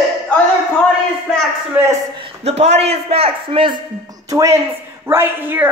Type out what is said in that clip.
Other Pontius Maximus, the Pontius Maximus twins right here.